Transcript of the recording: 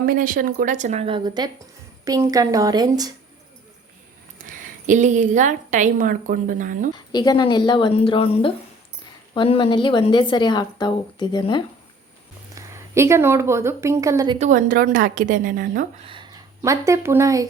Combination ಕೂಡ ಚೆನ್ನಾಗಾಗುತ್ತೆ, pink and orange. ಇಲ್ಲಿ ಈಗ ಟೈ ಮಾಡಿಕೊಂಡು ನಾನೆಲ್ಲ ಒಂದು ರೌಂಡು ಒಂದು ಮನೇಲಿ ಒಂದೇ ಸರಿ ಹಾಕ್ತಾ ಹೋಗ್ತಿದ್ದೇನೆ. ಈಗ ನೋಡ್ಬೋದು, ಪಿಂಕ್ ಕಲರ್ ಇದ್ದು ಒಂದು ರೌಂಡ್ ಹಾಕಿದ್ದೇನೆ ನಾನು. ಮತ್ತೆ ಪುನಃ.